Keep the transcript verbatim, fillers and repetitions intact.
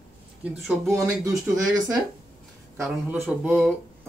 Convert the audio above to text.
কিন্তু সভ্য অনেক দুষ্টু হয়ে গেছে, কারণ হলো সভ্য।